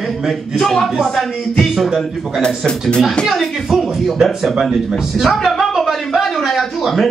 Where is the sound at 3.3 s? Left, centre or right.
Centre.